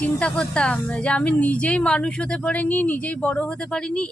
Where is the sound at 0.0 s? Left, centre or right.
Centre.